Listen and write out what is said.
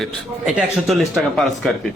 এটা 140 টাকা per square feet.